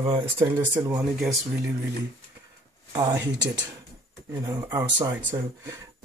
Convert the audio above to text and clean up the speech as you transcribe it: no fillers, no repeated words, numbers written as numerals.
A stainless steel one, it gets really, really heated, you know, outside. So